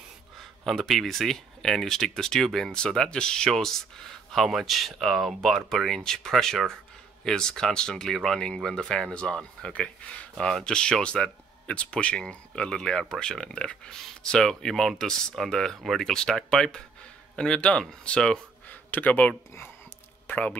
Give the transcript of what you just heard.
On the PVC, and you stick this tube in. So that just shows how much bar per inch pressure is constantly running when the fan is on. Okay, just shows that it's pushing a little air pressure in there. So you mount this on the vertical stack pipe and we're done. So took about probably